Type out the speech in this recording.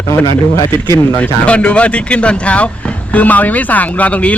ต้องมานอนดูพระอาทิตย์ขึ้นตอนเช้า นอนดูพระอาทิตย์ขึ้นตอนเช้า คือเมายังไม่สั่งนอนตรงนี้